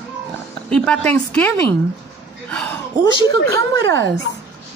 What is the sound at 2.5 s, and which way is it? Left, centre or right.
Speech, centre.